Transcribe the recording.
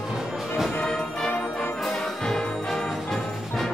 (no speech)